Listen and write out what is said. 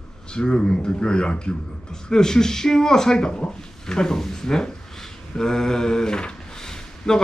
中学の時は野球部だった。でも出身は埼玉？埼玉ですね。なんか。